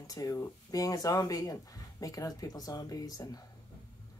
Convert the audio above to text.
To being a zombie and making other people zombies and.